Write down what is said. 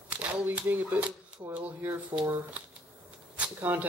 While leaving a bit of foil here for the contact.